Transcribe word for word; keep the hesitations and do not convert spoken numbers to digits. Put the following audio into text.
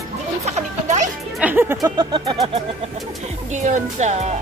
Giunsa ka dito, day? Giyon sa.